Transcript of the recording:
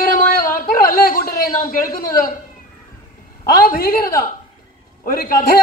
ഭീകരമായ വാർത്തകളല്ലേ കൂട്ടരെ നാം കേൾക്കുന്നത്? ആ ഭീകരത ഒരു കഥ.